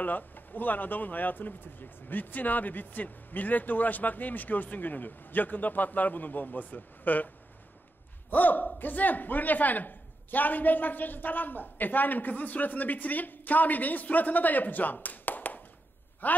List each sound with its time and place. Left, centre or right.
0.0 s speech: left
8.3 s speech: left